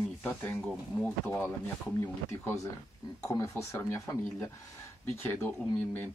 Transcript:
Unita, tengo molto alla mia community, cose come fosse la mia famiglia, vi chiedo umilmente.